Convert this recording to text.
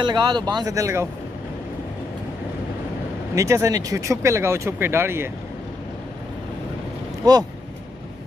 लगा दो, बांध से लगाओ, नीचे से नहीं, छुप के लगाओ, छुप के डाढ़ी है वो।